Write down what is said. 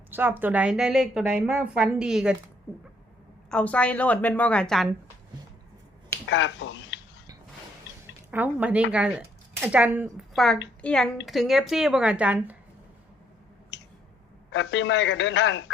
ชอบตัวใดได้เลขตัวใดมาฝันดีก็เอาใส่โลดแม่นบ่ค่ะอาจารย์ ครับผม เอาบัดนี้ก็อาจารย์ฝากอีหยังถึง FC บ่ค่ะอาจารย์ ครับปีใหม่ก็เดินทาง